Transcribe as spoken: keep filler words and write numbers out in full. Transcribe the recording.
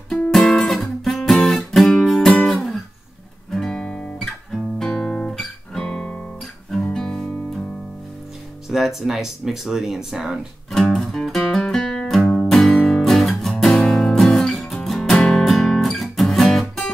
So that's a nice Mixolydian sound.